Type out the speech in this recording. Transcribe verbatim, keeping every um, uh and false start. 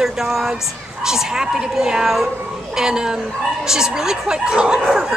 Dogs. She's happy to be out, and um, she's really quite calm for her.